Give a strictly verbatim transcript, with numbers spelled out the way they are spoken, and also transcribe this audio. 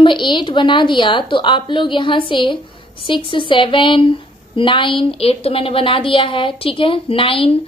Number eight बना दिया तो आप लोग यहाँ से six seven nine eight तो मैंने बना दिया है, ठीक है, नाइन।